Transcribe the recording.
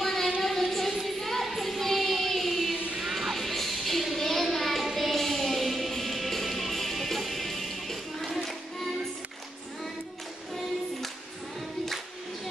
I know the choice is up to me. Who will I be? Time to relax, time for my friends, time to change.